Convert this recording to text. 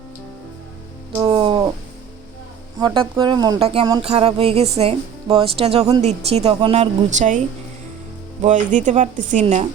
তো হঠাৎ করে মনটা কেমন খারাপ হয়ে গেছে। বয়সটা যখন দিচ্ছি তখন আর গুছাই বয়স দিতে পারতেছি না।